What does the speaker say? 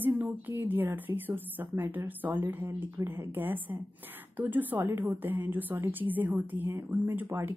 You know कि there are three sources of matter, solid है, liquid है, gas है। तो जो सॉलिड होते हैं, जो सॉलिड चीज़ें होती हैं, उनमें जो पार्टिकल